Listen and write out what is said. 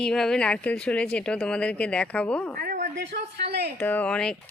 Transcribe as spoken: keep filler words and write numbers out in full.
কীভাবে নারকেল ছুলেছে এটাও তোমাদেরকে দেখাবো। তো অনেক।